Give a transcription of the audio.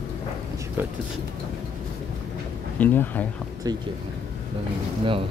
奇怪，这次今天还好，这一节没有。